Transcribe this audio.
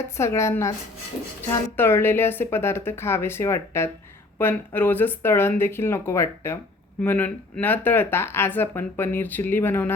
सगळ्यांनाच छान तळलेले असे पदार्थ खावेसे वाटतात, पण रोजच तळण देखील नको वाटतं. म्हणून न तळता आज आपण पनीर चिल्ली बनवणार.